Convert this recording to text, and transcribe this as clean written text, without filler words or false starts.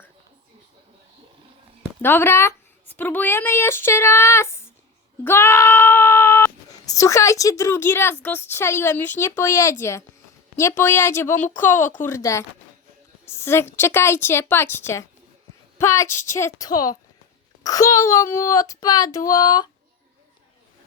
Dobra, spróbujemy jeszcze raz. Go! Słuchajcie, drugi raz go strzeliłem, już nie pojedzie. Nie pojedzie, bo mu koło, kurde. Czekajcie, patrzcie. Patrzcie to. Koło mu odpadło.